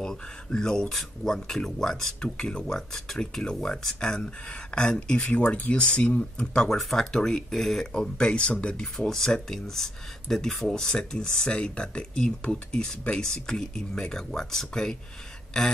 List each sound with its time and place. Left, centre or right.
0.0 s speech: centre
7.9 s speech: centre